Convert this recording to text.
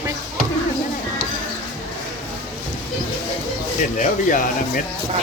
เห็นแล้วพี่ยานะเม็ด